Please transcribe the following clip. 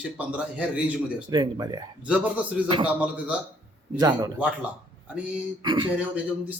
115 ह्या रेंजमध्ये असतो. रेंजमध्ये आहे. जबरदस्त रिझल्ट आम्हाला त्याचा म्हणजे जाणवला. वाटला आणि चेहऱ्यावर याच्यावरून दिसतं.